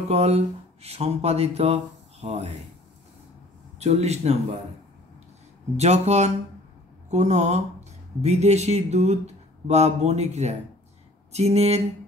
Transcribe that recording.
Protocol সম্পাদিত হয়। 40 নম্বর, যখন কোনো বিদেশি দূত বা বণিকরা চীনের